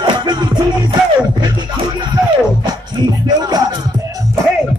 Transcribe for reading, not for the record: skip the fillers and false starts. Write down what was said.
52 years old, 52 years old. He still got it. Hey.